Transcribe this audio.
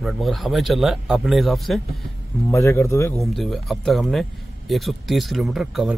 Minute, मगर हमें चलना है अपने हिसाब से, मज़े करते हुए घूमते हुए। अब तक हमने 130 किलोमीटर कवर।